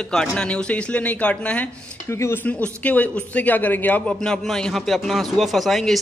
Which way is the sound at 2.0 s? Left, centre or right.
Left.